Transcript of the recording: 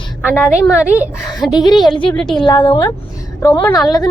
And அதே மாதிரி degree eligibility இல்லாதவங்க ரொம்ப நல்லதுன்னு.